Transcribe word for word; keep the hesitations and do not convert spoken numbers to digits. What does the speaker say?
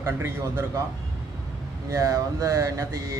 கண்ட்ரிக்கு வந்திருக்கோம். இங்கே வந்து நேற்றுக்கு.